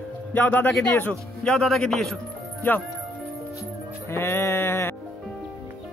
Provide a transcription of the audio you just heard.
যাও দাদাকে দিয়ে এসো, যাও দাদাকে দিয়ে এসো, যাও। হ্যাঁ।